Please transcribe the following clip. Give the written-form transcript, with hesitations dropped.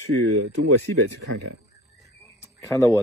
去中国西北去看看，看到我。